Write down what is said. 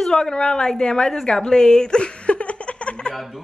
Just walking around like, damn, I just got played. Maybe I do.